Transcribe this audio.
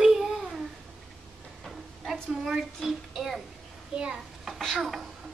Yeah. That's more deep in. Yeah. Ow.